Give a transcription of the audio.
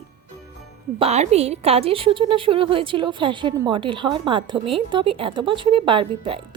বারবির কাজের সূচনা শুরু হয়েছিল ফ্যাশন মডেল হওয়ার মাধ্যমে। তবে এত বছরে বারবি প্রায়